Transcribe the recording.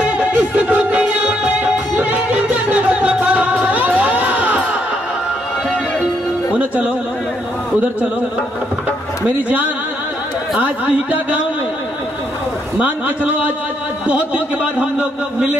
इस दुनिया में लेके जन्म दोबारा। उन्हें चलो उधर चलो मेरी जान। आज बिहटा गांव में मान के चलो आज बहुत दिन के बाद हम लोग मिले।